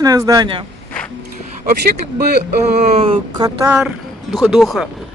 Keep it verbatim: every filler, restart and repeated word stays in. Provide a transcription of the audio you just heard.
Здание. Вообще, как бы, э, Катар, Доха, Доха.